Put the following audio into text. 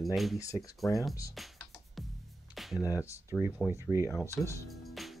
96 grams, and that's 3.3 ounces.